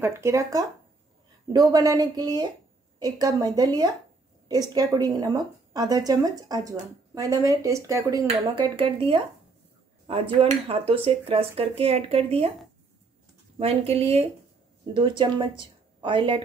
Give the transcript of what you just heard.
Cut के रखा। Dough बनाने के लिए 1 कप मैदा लिया, टेस्ट के अकॉर्डिंग नमक, आधा चम्मच अजवाइन। मैदा में टेस्ट के अकॉर्डिंग नमक ऐड कर दिया, अजवाइन हाथों से क्रश करके ऐड कर दिया। मोयन के लिए 2 चम्मच ऑयल ऐड।